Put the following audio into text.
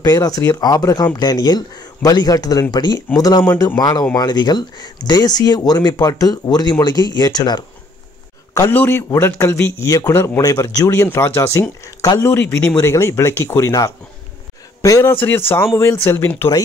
பேராசிரியர் Abraham Daniel வழிகாட்டுதலின்படி முதலாம் ஆண்டு மாணவ மாணவிகள் தேசிய ஒருமைப்பாட்டு உறுதிமொழியை ஏற்றனர். கல்லூரி உடற்கல்வி இயக்குனர் முனைவர் ஜூலியன் ராஜாசிங் கல்லூரி விதிமுறைகளை விளக்கி கூறினார். பேராசிரியர் சாமுவேல் செல்வின் துறை.